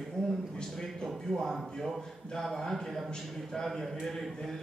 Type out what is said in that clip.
Un distretto più ampio dava anche la possibilità di avere delle